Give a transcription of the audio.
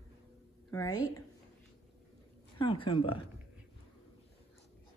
Right? Huh, Kumba?